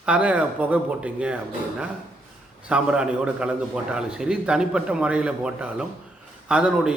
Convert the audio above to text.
அதை புகை போட்டிங்க அப்படின்னா சாம்பிராணியோடு கலந்து போட்டாலும் சரி, தனிப்பட்ட முறையில் போட்டாலும் அதனுடைய.